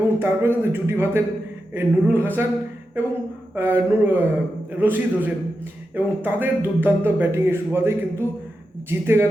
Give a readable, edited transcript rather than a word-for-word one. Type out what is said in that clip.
এবং তারপরে কিন্তু জুটি বাঁধেন নুরুল হাসান এবং রশিদ হোসেন, এবং তাদের দুর্দান্ত ব্যাটিংয়ের সুবাদেই কিন্তু জিতে গেল।